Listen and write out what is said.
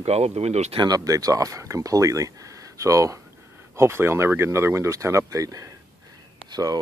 All of the Windows 10 updates off completely. So hopefully I'll never get another Windows 10 update. So.